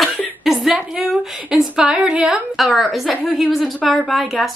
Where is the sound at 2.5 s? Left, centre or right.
Centre.